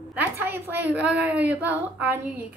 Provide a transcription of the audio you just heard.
That's how you play Row Row Row Your Boat on your ukulele.